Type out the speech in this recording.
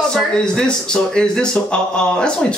So is this that's only